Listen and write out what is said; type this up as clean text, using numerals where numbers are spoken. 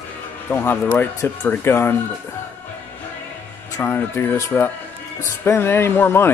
Don't have the right tip for the gun, but trying to do this without spending any more money.